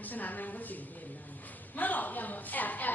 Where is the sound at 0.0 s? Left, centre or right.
Left.